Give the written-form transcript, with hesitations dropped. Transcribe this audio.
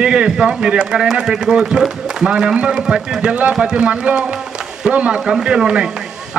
ఫ్రీగా ఇస్తాం, మీరు ఎక్కడైనా పెట్టుకోవచ్చు. మా నెంబర్లు ప్రతి జిల్లా ప్రతి మండలంలో మా కమిటీలు ఉన్నాయి.